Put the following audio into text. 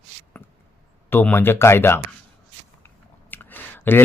तो म्हणजे कायदा.